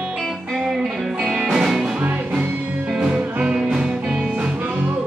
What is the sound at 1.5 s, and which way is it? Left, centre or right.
Music, centre.